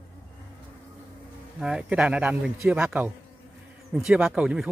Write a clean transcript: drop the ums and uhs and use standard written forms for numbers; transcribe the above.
Đấy, cái đàn là đàn mình chia ba cầu. Mình chia ba cầu nhưng mình không.